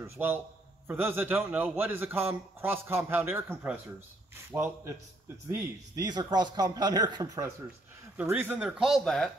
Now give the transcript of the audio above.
Well, for those that don't know, what is a cross compound air compressors? Well, it's these. These are cross compound air compressors. The reason they're called that